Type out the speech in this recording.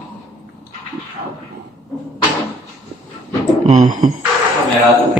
Meron.